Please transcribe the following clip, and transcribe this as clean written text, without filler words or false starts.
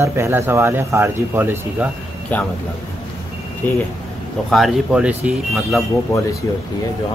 पहला सवाल है, ख़ारजी पॉलिसी का क्या मतलब है? ठीक है, तो ख़ारजी पॉलिसी मतलब वो पॉलिसी होती है जो।